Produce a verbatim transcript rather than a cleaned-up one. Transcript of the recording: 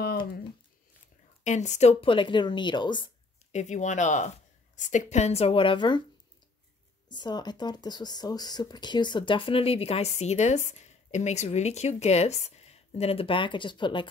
Um, and still put like little needles if you wanna stick pins or whatever. So I thought this was so super cute. So definitely if you guys see this, it makes really cute gifts. And then at the back, I just put like